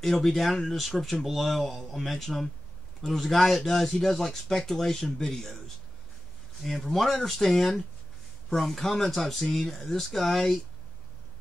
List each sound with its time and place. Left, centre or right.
0.0 s speech: centre
6.6 s speech: centre